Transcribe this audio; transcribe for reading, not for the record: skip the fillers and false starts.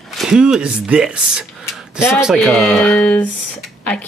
Who is this? This looks like a... I